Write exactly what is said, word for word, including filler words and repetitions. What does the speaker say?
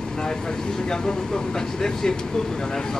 Να ευχαριστήσω και ανθρώπους που έχουν ταξιδέψει επί τούτου για να έρθουν.